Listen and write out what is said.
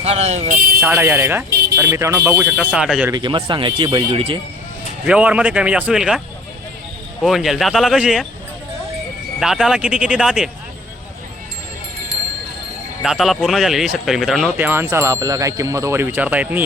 60,000 आहे का? तर मित्रांनो, बघू शकता, 60,000 रुपये किंमत सांगायची बैलजोडीची. व्यवहारमध्ये कमी जास्त होईल का? होऊन जाईल. दाताला कशी आहे? दाताला किती किती दात आहे? दाताला पूर्ण झालेली. शेतकरी मित्रांनो, त्या माणसाला आपल्याला काय किंमत वगैरे विचारता येत नाही.